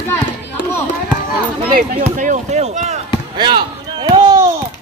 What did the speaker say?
Tayo, tayo, tayo, tayo. Ayo. Tayo!